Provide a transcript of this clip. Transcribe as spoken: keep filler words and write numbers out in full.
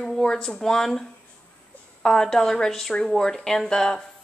Rewards one uh, dollar register reward and the